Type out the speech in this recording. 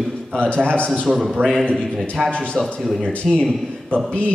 To have some sort of a brand that you can attach yourself to in your team, but B,